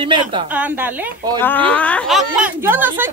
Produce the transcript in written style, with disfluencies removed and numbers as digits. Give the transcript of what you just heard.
Alimenta. Ándale. Yo no soy.